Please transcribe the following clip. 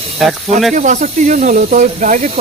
এক ফোনে আজকে 62 জন হলো, তো টার্গেট।